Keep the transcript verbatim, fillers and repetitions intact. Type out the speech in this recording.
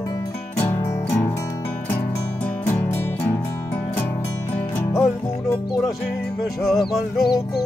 Algunos por allí me llaman loco.